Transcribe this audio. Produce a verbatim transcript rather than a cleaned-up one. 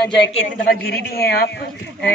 जो है कि इतनी दफ़ा गिरी भी हैं आप।